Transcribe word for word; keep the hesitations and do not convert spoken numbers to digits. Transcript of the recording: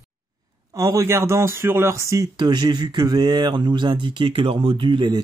En regardant sur leur site, j'ai vu que V R nous indiquait que leur module est